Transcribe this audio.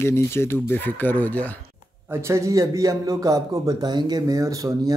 नीचे, तू बेफिक्र हो जा। अच्छा जी, अभी हम लोग आपको बताएंगे, मैं और सोनिया।